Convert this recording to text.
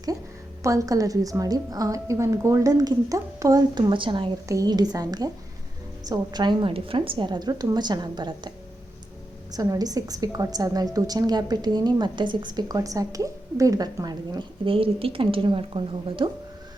Pearl colour use ಮಾಡಿ. ಇವನ್ ಗೋಲ್ಡನ್ಗಿಂತ pearl ತುಂಬ ಚೆನ್ನಾಗಿರುತ್ತೆ ಈ ಡಿಸೈನ್ಗೆ. ಸೊ ಟ್ರೈ ಮಾಡಿ ಫ್ರೆಂಡ್ಸ್ ಯಾರಾದರೂ, ತುಂಬ ಚೆನ್ನಾಗಿ ಬರುತ್ತೆ. ಸೊ ನೋಡಿ, 6 ಪಿಕಾಟ್ಸ್ ಆದಮೇಲೆ 2 ಚೈನ್ ಗ್ಯಾಪ್ ಇಟ್ಟಿದ್ದೀನಿ, ಮತ್ತೆ 6 ಪಿಕಾಟ್ಸ್ ಹಾಕಿ ಬೀಡ್ ವರ್ಕ್ ಮಾಡಿದ್ದೀನಿ. ಇದೇ ರೀತಿ ಕಂಟಿನ್ಯೂ ಮಾಡ್ಕೊಂಡು ಹೋಗೋದು.